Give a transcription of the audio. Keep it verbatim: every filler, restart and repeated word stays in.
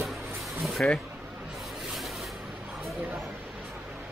OK。